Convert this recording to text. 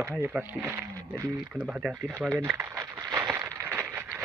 Ya plastik. Jadi kena berhati-hati lah bahagian ni.